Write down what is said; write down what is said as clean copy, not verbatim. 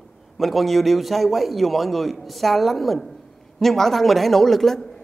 Mình còn nhiều điều sai quấy, dù mọi người xa lánh mình, nhưng bản thân mình hãy nỗ lực lên.